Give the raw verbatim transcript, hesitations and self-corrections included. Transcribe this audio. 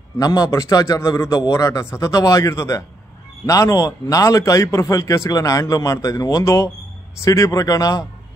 ನಮ್ಮ ಭ್ರಷ್ಟಾಚಾರದ ವಿರುದ್ಧ ಹೋರಾಟ ಸತತವಾಗಿರ್ತದೆ. ನಾನು ನಾಲ್ಕು ಹೈ ಪ್ರೊಫೈಲ್ ಕೇಸ್ಗಳನ್ನು ಹ್ಯಾಂಡಲ್ ಮಾಡ್ತಾ ಇದ್ದೀನಿ. ಒಂದು ಸಿ ಡಿ ಪ್ರಕರಣ.